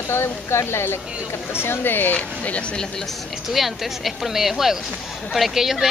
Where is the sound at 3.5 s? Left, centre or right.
Centre.